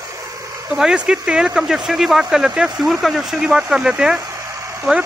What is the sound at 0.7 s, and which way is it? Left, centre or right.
Speech, centre.